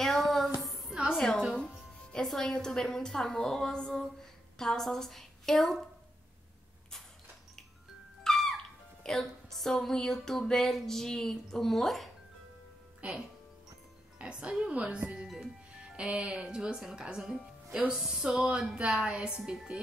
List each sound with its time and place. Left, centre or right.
0.0 s a sound: centre
1.1 s music: centre
2.1 s a woman's voice: centre
8.2 s music: centre
9.0 s a sound: centre
14.1 s a woman's voice: centre
15.2 s music: centre
16.0 s a woman's voice: centre